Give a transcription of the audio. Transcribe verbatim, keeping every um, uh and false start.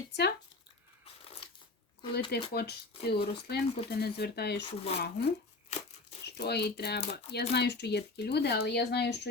Коли ти хочеш цю рослинку, ти не звертаєш увагу, що їй треба. Я знаю, що є такі люди, але я знаю, що